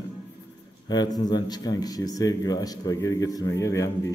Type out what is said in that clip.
Hayatınızdan çıkan kişiyi sevgi ve aşkla geri getirmeye yarayan bir